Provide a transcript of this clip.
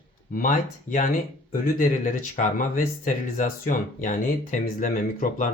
Mite yani ölü derileri çıkarma ve sterilizasyon yani temizleme, mikroplardan.